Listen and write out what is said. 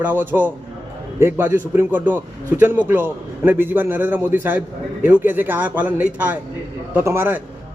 છો. એક બાજુ સુપ્રીમ કોર્ટનું સૂચન મોકલો અને બીજી વાર નરેન્દ્ર મોદી સાહેબ એવું કહે છે કે આ પાલન નહીં થાય તો તમારે.